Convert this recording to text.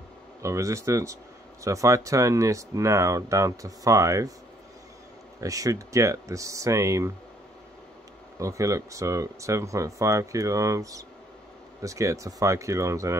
Of resistance. So if I turn this now down to 5, I should get the same. Okay, look, so 7.5 kilo ohms. Let's get it to 5 kilo ohms and